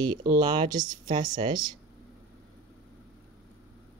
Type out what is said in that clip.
Largest facet.